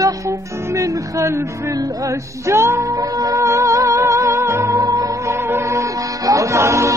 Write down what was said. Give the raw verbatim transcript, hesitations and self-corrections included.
من خلف الأشجار.